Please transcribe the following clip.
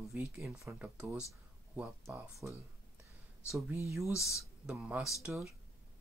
Weak in front of those who are powerful. So we use the master.